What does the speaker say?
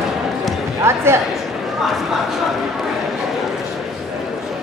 That's it.